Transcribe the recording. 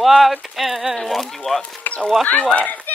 Walk and A walkie walk. A walkie walk.